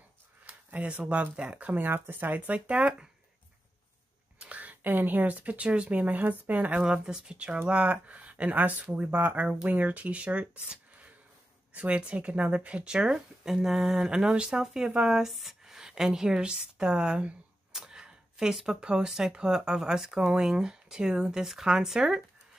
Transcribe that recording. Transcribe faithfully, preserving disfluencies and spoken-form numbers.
I just love that coming off the sides like that. And here's the pictures, me and my husband. I love this picture a lot. And us when we bought our Winger t-shirts. So we had to take another picture and then another selfie of us. And here's the Facebook post I put of us going to this concert.